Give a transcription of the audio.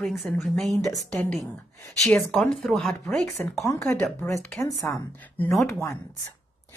Rings and remained standing. She has gone through heartbreaks and conquered breast cancer, not once.